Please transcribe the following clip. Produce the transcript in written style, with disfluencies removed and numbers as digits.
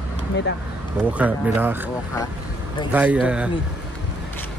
Middag. Morgen, middag. Wij